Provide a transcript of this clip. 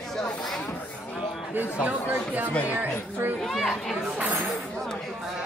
There's yogurt down there and fruit.